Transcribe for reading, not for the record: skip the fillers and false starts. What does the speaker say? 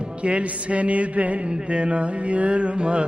Gel seni benden ayırma.